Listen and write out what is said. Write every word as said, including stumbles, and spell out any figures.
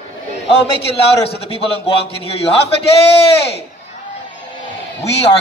Oh, make it louder so the people in Guam can hear you. Håfa Adai! We are.